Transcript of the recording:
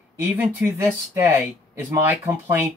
Even to this day is my complaint.